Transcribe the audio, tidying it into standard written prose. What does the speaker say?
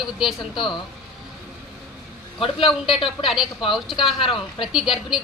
ఉద్దేశంతో కడుపులో ఉండేటప్పుడు అనేక పౌష్టికాహారం ప్రతి గర్భిణీ.